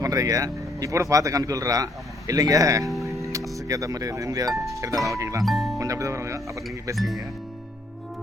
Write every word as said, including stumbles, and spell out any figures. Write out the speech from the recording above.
பண்ணுறீங்க. இப்போ கூட பார்த்து கண்கொள்கிறான் இல்லைங்க. ஏற்ற மாதிரி நிம்மதியாக இருந்தால் தான் ஓகேங்களா? கொஞ்சம் அப்படி தான் வருவாங்க. அப்புறம் நீங்கள் பேசுவீங்க.